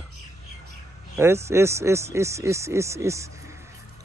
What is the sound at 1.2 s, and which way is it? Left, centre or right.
Speech, centre.